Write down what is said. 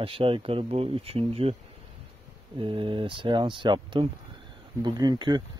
Aşağı yukarı bu üçüncü seans yaptım. Bugünkü